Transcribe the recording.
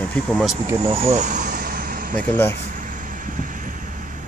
And people must be getting off work. Make a left.